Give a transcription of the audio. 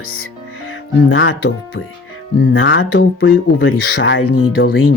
Натовпи, натовпи у вирішальній долині.